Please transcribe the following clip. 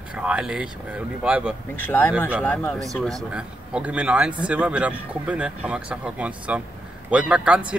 Freilich, und die Weiber. Wegen Schleimer, Ja, klar. Schleimer, wegen sowieso. Schleimer. Ja. Hock ich mir rein ins Zimmer mit einem Kumpel, ne? Haben wir gesagt, hocken wir uns zusammen. Wollten wir ganz